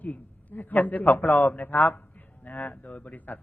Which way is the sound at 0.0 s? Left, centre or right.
Left.